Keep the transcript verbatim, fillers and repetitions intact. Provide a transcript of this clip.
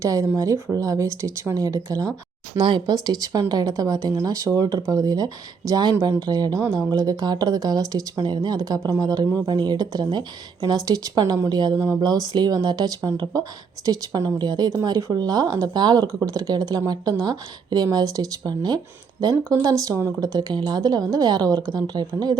இது மாதிரி ஃபுல்லாகவே ஸ்டிச் பண்ணி எடுக்கலாம். நான் இப்போ ஸ்டிச் பண்ணுற இடத்த பார்த்தீங்கன்னா ஷோல்டர் பகுதியில் ஜாயின் பண்ணுற இடம் நான் உங்களுக்கு காட்டுறதுக்காக ஸ்டிச் பண்ணியிருந்தேன். அதுக்கப்புறமா அதை ரிமூவ் பண்ணி எடுத்திருந்தேன். ஏன்னா ஸ்டிச் பண்ண முடியாது, நம்ம ப்ளவுஸ் ஸ்லீவ் வந்து அட்டாச் பண்ணுறப்போ ஸ்டிச் பண்ண முடியாது. இது மாதிரி ஃபுல்லாக அந்த பேல் ஒர்க்கு கொடுத்துருக்க இடத்துல மட்டும்தான் இதே மாதிரி ஸ்டிச் பண்ணேன். தென் குந்தன் ஸ்டோனு கொடுத்துருக்கேன் இல்லை, அதில் வந்து வேறு ஒர்க்கு தான் ட்ரை பண்ணேன். இது.